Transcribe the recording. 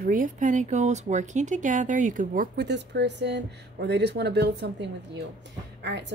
Three of Pentacles, working together. You could work with this person, or they just want to build something with you. All right, so